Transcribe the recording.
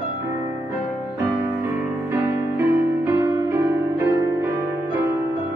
(no speech)